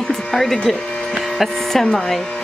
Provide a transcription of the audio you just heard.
It's hard to get a semi.